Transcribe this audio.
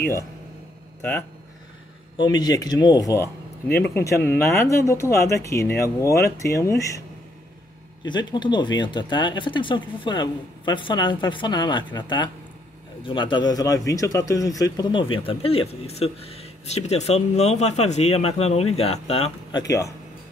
Ó, tá? Vamos medir aqui de novo, ó. Lembra que não tinha nada do outro lado aqui, né? Agora temos 18,90, tá? Essa tensão aqui vai funcionar a máquina, tá? De um lado tá 19,20, outro lado tá 18,90. Beleza, esse tipo de tensão não vai fazer a máquina não ligar, tá? Aqui, ó.